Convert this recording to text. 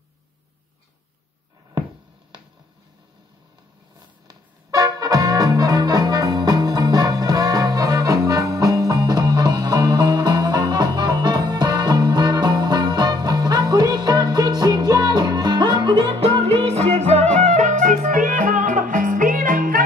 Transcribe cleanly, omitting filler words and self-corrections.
Ako rieka tečie v diaľ, ako vietor lístie vzal, tak si spievam, spievam.